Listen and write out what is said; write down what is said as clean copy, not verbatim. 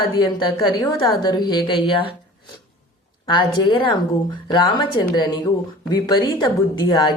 ಅಂತ ಕರೆಯೋದಾದರೂ ಹೇಗಯ್ಯ? ಆ ಜಯರಾಮ್ಗೂ ರಾಮಚಂದ್ರನಿಗೂ ವಿಪರೀತ ಬುದ್ಧಿಯಾಗಿ.